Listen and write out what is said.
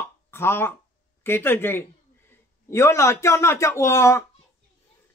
Khó cái tên gì? Yếu là cho nó cho我。